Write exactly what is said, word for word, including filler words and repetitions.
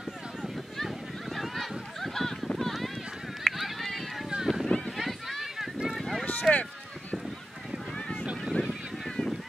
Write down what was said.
Now we shift.